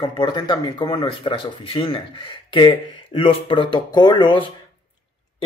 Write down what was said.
Comporten también como nuestras oficinas, que los protocolos.